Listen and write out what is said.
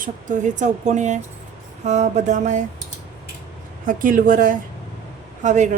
शकतो. हे चौकोनी आहे, हा बदाम आहे, हा किलवर आहे, हा वेगळा.